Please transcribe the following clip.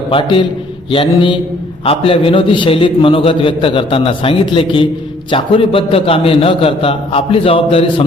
पाटील यांनी आपल्या विनोदी शैलीत मनोगत व्यक्त करताना सांगितले की चाकोरीबद्ध कामे न करता आपली जबाबदारी.